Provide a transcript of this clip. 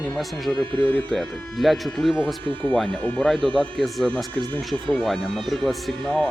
Месенджери пріоритети. Для чутливого спілкування обирай додатки з наскрізним шифруванням, наприклад, Signal.